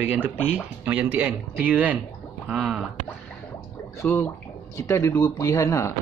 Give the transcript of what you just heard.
Bahagian tepi yang cantik kan, clear kan. So kita ada dua pilihan lah.